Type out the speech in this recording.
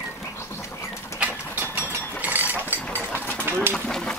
Blue.